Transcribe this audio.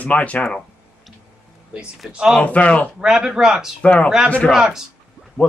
It's my channel. Lacey Fitzgerald. Oh, Feral. Rabid Rocks. Feral. Rabid Rocks. What?